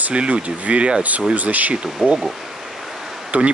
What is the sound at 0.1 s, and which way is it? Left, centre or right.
Speech, right.